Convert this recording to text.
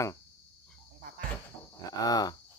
Heeh.